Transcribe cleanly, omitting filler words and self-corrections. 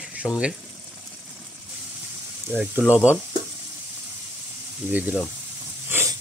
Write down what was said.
সঙ্গে একটু লবণ দিয়ে দিলাম।